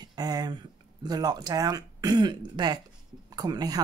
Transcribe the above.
The lockdown, their company